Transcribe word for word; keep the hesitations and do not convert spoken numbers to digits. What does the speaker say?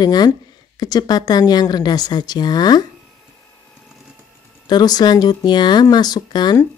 Dengan kecepatan yang rendah saja. Terus selanjutnya masukkan.